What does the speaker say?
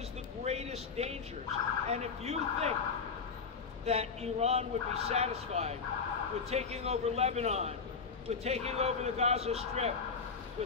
The greatest dangers. And if you think that Iran would be satisfied with taking over Lebanon, with taking over the Gaza Strip, with